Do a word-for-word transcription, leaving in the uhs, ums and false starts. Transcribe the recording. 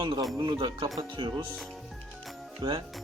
Sonra bunu da kapatıyoruz ve